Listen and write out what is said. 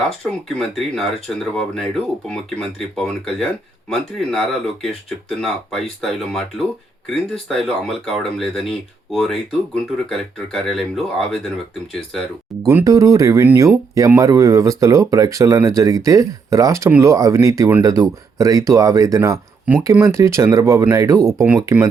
రాష్ట్ర ముఖ్యమంత్రి నారా చంద్రబాబు నాయుడు, ఉప ముఖ్యమంత్రి పవన్ కళ్యాణ్, మంత్రి నారా లోకేష్ చెప్తున్న పై స్థాయిలో మాటలు క్రింది స్థాయిలో అమలు కావడం లేదని ఓ రైతు గుంటూరు కలెక్టర్ కార్యాలయంలో ఆవేదన వ్యక్తం చేశారు. గుంటూరు రెవెన్యూ ఎంఆర్ఓ వ్యవస్థలో ప్రక్షాళన జరిగితే రాష్ట్రంలో అవినీతి ఉండదు, రైతు ఆవేదన. ముఖ్యమంత్రి చంద్రబాబు నాయుడు, ఉప ముఖ్యమంత్రి.